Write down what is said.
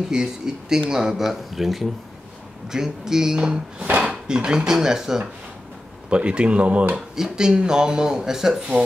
He's eating lah, but drinking? Drinking, he's drinking lesser. But eating normal? Eating normal, except for